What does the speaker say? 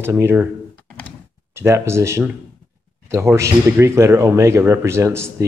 Multimeter to that position. The horseshoe, the Greek letter omega, represents the